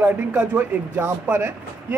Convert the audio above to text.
Writing का जो example है ये।